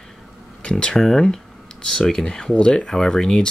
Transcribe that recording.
Can turn so he can hold it however he needs.